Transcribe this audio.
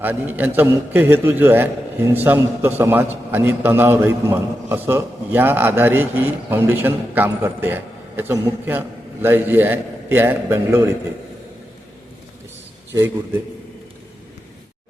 आणि यांचा मुख्य हेतू जो आहे, हिंसामुक्त समाज आणि तणावरहित मन, असं या आधारे ही फाउंडेशन काम करते आहे. याचं मुख्य लय जे आहे ते आहे बेंगलोर इथे. जय गुरुदेव.